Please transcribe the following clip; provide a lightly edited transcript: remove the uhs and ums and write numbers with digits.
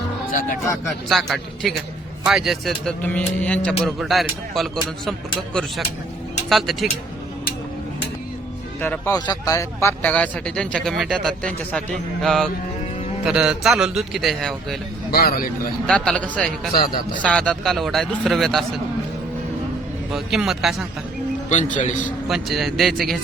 चाकाटी. ठीक आहे. पाहिजे असेल तर तुम्ही यांच्याबरोबर डायरेक्ट कॉल करून संपर्क करू शकता. चालतं, ठीक आहे. तर पाहू शकताय, पार्ट्या गायसाठी ज्यांच्या कमेंट येतात त्यांच्यासाठी. तर चालवलं दूध किती आहे ह्या गायला? 12 लिटर आहे. दाताला कसं आहे का? सहा दात आहे. सहा दात कालवड आहे, दुसरं वेत असेल. किंमत काय सांगता? 45. 45. द्यायचं घ्यायचं.